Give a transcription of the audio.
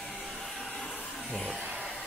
Вот.